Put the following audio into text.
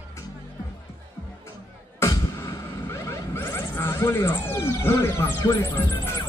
Pull it up. Pull it back, pull it back.